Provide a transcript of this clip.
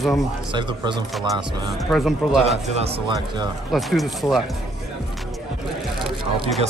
Save the Prizm for last, man. Prizm for last. Do that select, yeah. Let's do the select. I hope you get